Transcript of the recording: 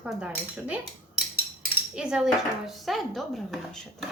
Складаю сюди і залишилось все добре вимішати.